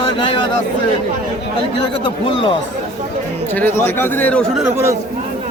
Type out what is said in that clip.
নাই যাচ্ছে, তাহলে কৃষকের তো ফুল লস। সেটাই তো। সরকার যদি এই রসুনের উপরে।